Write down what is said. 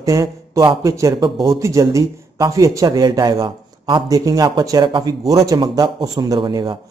हैं तो आपके चेहरे पर बहुत ही जल्दी काफी अच्छा रिजल्ट आएगा। आप देखेंगे आपका चेहरा काफी गोरा, चमकदार और सुंदर बनेगा।